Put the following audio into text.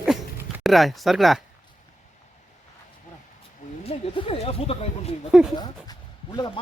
சர்க்குடா. என்ன, எதுக்கு ஏன் சூத்த ட்ரை பண்றீங்க? உள்ள.